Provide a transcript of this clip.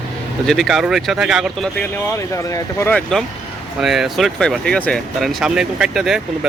তো যদি কারোর ইচ্ছা থাকে আগরতলা থেকে নেওয়ার, এই জায়গাটা নিতে পারো, একদম মানে সলিড ফাইবার, ঠিক আছে? তার সামনে একদম কাটটা দেয়, কোনো।